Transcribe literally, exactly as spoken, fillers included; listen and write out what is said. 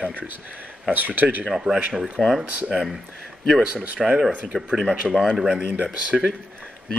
Countries. Uh, strategic and operational requirements. Um, U S and Australia, I think, are pretty much aligned around the Indo-Pacific. The